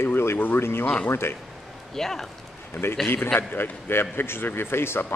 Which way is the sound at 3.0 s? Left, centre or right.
Left.